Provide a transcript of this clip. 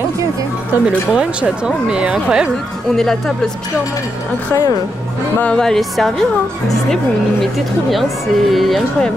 Ok. Putain, mais le brunch, attends, mais incroyable. On est la table Spider-Man, incroyable. Bah, on va aller se servir, hein. Disney, vous nous mettez trop bien, c'est incroyable.